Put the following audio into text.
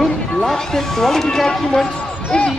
Laatste kwalificatiemanche in die.